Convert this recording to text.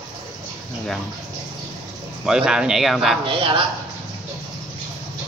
Gần. Bỏ pha nó nhảy ra không ta? Nhảy ra đó.